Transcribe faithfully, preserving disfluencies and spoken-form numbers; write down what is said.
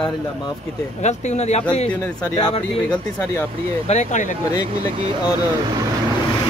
माफ कीते। गलती उन्हां दी अपनी, गलती उन्हां दी सारी अपनी है, गलती सारी अपनी है, ब्रेक नहीं लगी, ब्रेक नहीं लगी और।